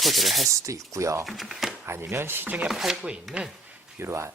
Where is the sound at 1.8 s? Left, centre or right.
Right.